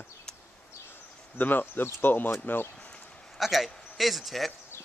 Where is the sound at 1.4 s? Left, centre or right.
Left.